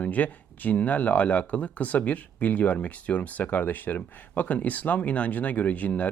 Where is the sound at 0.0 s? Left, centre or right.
Left.